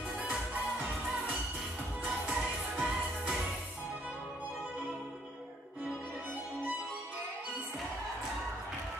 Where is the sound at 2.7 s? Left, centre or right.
Centre.